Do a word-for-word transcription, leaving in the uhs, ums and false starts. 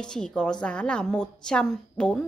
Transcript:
Chỉ có giá là một trăm bốn.